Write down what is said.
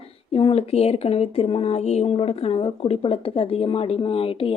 இவங்களுக்கு ஏற்கனவே திருமணம் ஆகி இவங்களோட கணவர் குடிப்பழக்கத்துக்கு அதிகமாக அடிமையாயிட்டு.